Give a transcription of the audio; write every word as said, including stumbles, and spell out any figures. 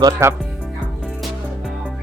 รถครับ